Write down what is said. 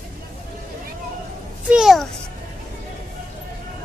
Feels.